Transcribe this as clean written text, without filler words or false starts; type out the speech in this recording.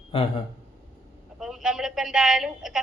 അപ്പം നമ്മളിപ്പോ എന്തായാലും.